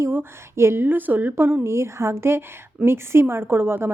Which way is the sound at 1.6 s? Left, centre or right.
Right.